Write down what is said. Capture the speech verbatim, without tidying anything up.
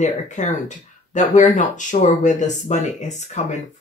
Their account that we're not sure where this money is coming.